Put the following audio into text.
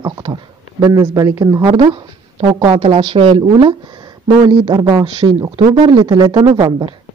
أكتر. بالنسبة لك النهاردة توقعات العشرية الأولى مواليد 24 أكتوبر ل 3 نوفمبر.